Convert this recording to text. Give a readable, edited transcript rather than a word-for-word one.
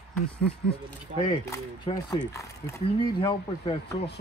Hey, Tracy, if you need help with that social.